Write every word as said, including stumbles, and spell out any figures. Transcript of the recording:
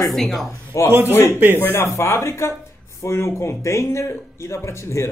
Assim, ó. Quantos Ó, foi, O P's? Foi na fábrica, foi no container e na prateleira.